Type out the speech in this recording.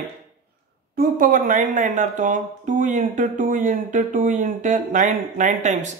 2 power 9 என்ன அர்த்தம்? 2 into 2 into 2 into 9, 9 times.